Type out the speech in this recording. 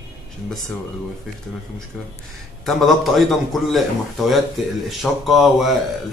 عشان بس الواي فاي تمام في مشكلة. تم ضبط أيضا كل محتويات الشقة.